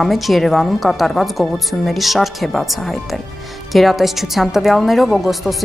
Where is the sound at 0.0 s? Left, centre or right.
Centre.